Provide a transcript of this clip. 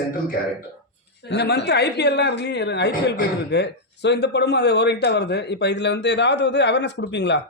Central character. இந்த month ஐபிஎல்லாம் IPL போயிட்டு இருக்கு. ஸோ இந்த படமும் அது ஓரியன்ட்டாக வருது. இப்போ இதில் வந்து ஏதாவது வந்து அவேர்னஸ் கொடுப்பீங்களா?